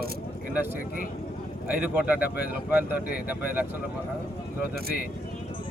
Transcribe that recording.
ఇండస్ట్రీకి 5 కోట్ల 75 రూపాయలతోటి, 75 లక్షల రూపాయలతోటి.